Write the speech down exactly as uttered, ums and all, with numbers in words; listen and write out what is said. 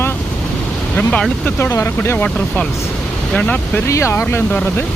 ரொம்ப அழுத்தத்தோடு வரக்கூடிய water falls. ஏன்னா பெரிய ஆறுலேருந்து வர்றது.